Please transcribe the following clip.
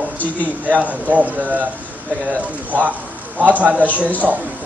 我们基地培养很多我们的那个划船的选手。